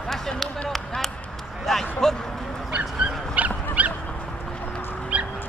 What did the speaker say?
Lascia il numero, dai, dai, hop.